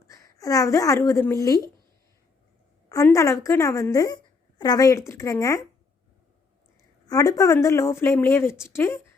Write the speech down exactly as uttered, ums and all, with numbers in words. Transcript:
அதாவது அறுபது மில்லி அந்த அளவுக்கு நான் வந்து ரவை எடுத்துருக்குறேங்க. அடுப்பை வந்து லோ ஃப்ளேம்லேயே வச்சுட்டு.